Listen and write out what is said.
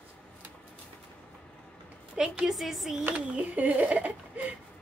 Thank you, Sissy.